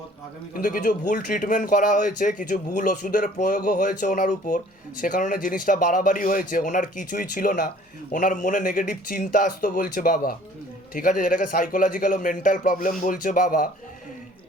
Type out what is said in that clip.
কিন্তু কিছু ভুল ট্রিটমেন্ট করা হয়েছে, কিছু ভুল ওষুধের প্রয়োগও হয়েছে ওনার উপর, সে কারণে জিনিসটা বাড়াবাড়ি হয়েছে। ওনার কিছুই ছিল না, ওনার মনে নেগেটিভ চিন্তা আসতো বলছে বাবা, ঠিক আছে, যেটাকে সাইকোলজিক্যাল ও মেন্টাল প্রবলেম বলছে বাবা।